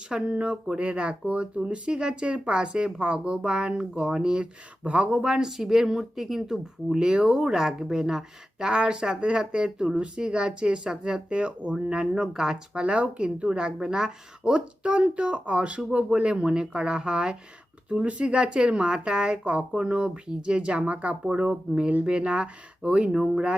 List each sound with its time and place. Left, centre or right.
0.1 s speech: right
5.5 s a woman's voice: centre
6.9 s speech: right
12.1 s a woman's voice: centre
12.8 s speech: right
23.1 s speech: centre